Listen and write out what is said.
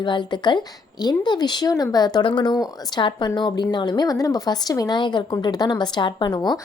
வாழ்த்துக்கள். எந்த விஷயம் நம்ம தொடங்கணும், ஸ்டார்ட் பண்ணோம் அப்படின்னாலுமே வந்து நம்ம ஃபஸ்ட்டு விநாயகர் கும்பிட்டுட்டு தான் நம்ம ஸ்டார்ட் பண்ணுவோம்.